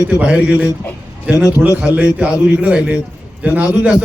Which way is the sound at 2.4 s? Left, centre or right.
Centre.